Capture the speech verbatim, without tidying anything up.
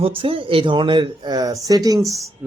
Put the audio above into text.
হচ্ছে এই ধরনের সেটিংস।